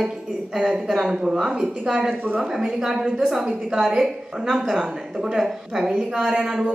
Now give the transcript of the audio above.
ඇති කරන්න පුළුවන්. විත්තිකාරයාටත් පුළුවන් පැමිණිලිකාරට විරුද්ධව සමවිත්තිකාරයෙක් නම් කරන්න. එතකොට පැමිණිලිකාරයා නඩුව